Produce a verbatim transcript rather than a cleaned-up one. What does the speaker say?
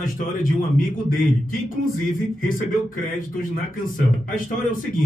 A história de um amigo dele, que inclusive recebeu créditos na canção. A história é o seguinte.